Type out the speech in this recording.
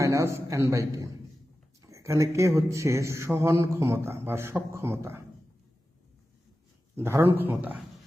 Minus N by K. এখানে কে হচ্ছে সহন ক্ষমতা বা সক্ষমতা, ধারণ ক্ষমতা।